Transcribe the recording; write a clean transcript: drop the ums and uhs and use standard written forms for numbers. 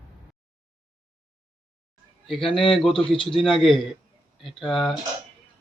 এখানে গত কিছুদিন আগে একটা